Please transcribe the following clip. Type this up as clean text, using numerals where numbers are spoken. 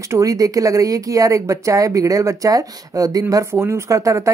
Story देख के लग रही है कि यार एक बच्चा है, बिगड़ेल बच्चा है, दिन भर फोन यूज करता रहता है।